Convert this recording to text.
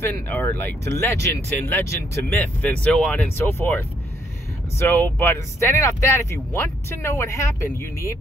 or like to legend and legend to myth and so on and so forth. So, but standing off that, if you want to know what happened, you need